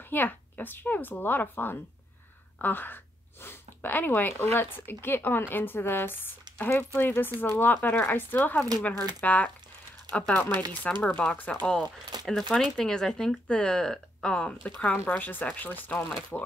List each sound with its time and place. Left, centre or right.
0.1 s speech: left
12.3 s speech: centre; by 16.5 s left